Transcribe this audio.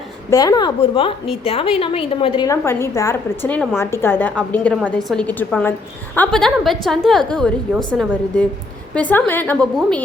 வேணாம் அபூர்வா, நீ தேவையில்லாமல் இந்த மாதிரிலாம் பண்ணி வேறு பிரச்சனையில் மாட்டிக்காத அப்படிங்கிற மாதிரி சொல்லிக்கிட்டு இருப்பாங்க. அப்போ தான் நம்ம சந்திராவுக்கு ஒரு யோசனை வருது. பேசாமல் நம்ம பூமியை